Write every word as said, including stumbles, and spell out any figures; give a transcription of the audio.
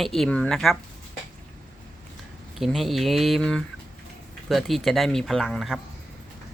ให้อิ่มนะครับ กินให้อิ่ม เพื่อที่จะได้มีพลังนะครับ